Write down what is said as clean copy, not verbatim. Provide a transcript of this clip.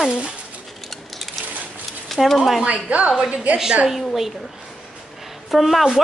Never mind. Oh my God, where'd you get that? I'll show you later. From my work.